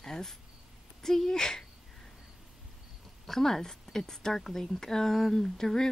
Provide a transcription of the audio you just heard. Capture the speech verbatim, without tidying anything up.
S tier. Come on, it's, it's Dark Link. Um, Darude.